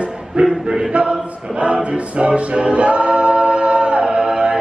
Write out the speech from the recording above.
Grim grinning gulls come out to socialize.